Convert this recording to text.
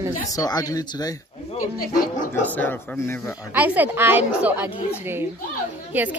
So ugly today? Yourself, I'm never ugly. I said I'm so ugly today. Here's.